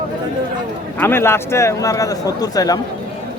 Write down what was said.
আমি লাস্টে ওনার কাছে 70 চাইলাম।